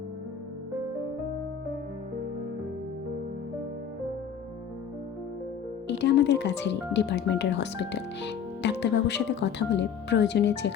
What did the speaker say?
এটা আমাদের কাছেরই ডিপার্টমেন্টের হসপিটাল। ডাক্তারবাবুর সাথে কথা বলে প্রয়োজনীয় চেক।